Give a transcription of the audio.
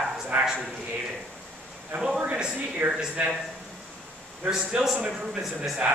Is actually behaving. And what we're going to see here is that there's still some improvements in this app.